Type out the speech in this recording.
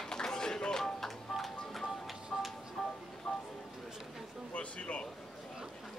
Voici l'ordre. Voici l'ordre.